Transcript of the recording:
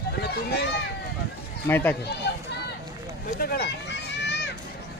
आणि तुम्ही? मैता खेळ.